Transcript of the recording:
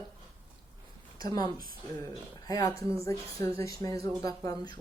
Tamam, hayatınızdaki sözleşmenize odaklanmış.